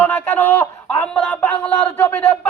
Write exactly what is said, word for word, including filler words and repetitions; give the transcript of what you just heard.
না কেন, আমরা বাংলার জমিনে।